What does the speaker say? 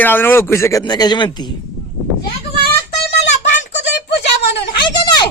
अजून ओळखू शकत नाही, कशी म्हणती. जग ओळखतंय मला भांडकुदळी पूजा म्हणून, हाय का नाही?